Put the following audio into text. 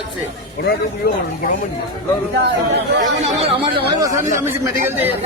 এখন আমার জামাই বাসা আমি মেডিকেল দিয়ে।